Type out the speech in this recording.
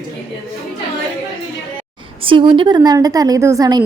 ശിവുവിന്റെ പിറന്നാളിന്റെ തലേ ദിവസമാണ്.